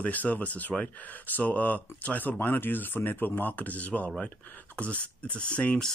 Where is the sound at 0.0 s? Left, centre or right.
Left.